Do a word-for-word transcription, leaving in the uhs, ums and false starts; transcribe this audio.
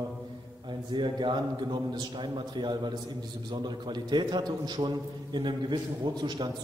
Ein sehr gern genommenes Steinmaterial, weil es eben diese besondere Qualität hatte und schon in einem gewissen Rohzustand.